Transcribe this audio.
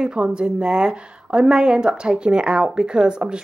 Coupons in there. I may end up taking it out because I'm just